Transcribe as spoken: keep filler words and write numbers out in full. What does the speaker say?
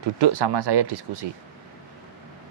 Duduk sama saya diskusi.